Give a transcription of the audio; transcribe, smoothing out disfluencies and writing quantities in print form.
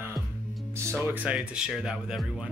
So excited to share that with everyone.